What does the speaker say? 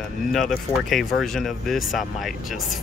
Another 4K version of this, I might just